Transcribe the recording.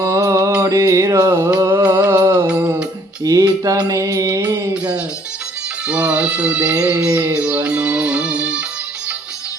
ನೋಡಿರೋ ಈತನೀಗ ವಾಸುದೇವನು.